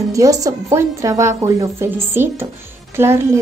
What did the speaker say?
Grandioso, buen trabajo, lo felicito. Clark le